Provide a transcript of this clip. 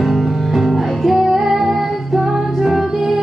I can't control.